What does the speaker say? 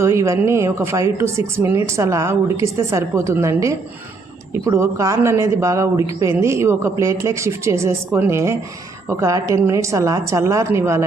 ఇవన్నీ ఒక 5 to 6 minutes అలా ఉడికిస్తే సరిపోతుందండి. ఇప్పుడు కార్న్ అనేది బాగా ఉడికిపోయింది. ఇవి ఒక ప్లేట్లోకి షిఫ్ట్ చేసేసుకొని ఒక 10 మినిట్స్ అలా చల్లారనివ్వాలి.